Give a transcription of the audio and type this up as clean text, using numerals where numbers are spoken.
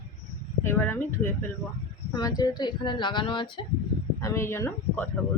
এবার আমি ধুয়ে ফেলবো। আমার যেহেতু এখানে লাগানো আছে, আমি এই জন্য কথা বলছি।